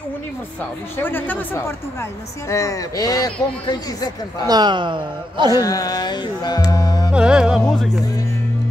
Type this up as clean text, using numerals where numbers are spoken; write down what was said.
Universal, isto é Bueno, estamos en universal. Portugal, ¿no es cierto? É como quem quiser cantar. Não. Pera aí, a música.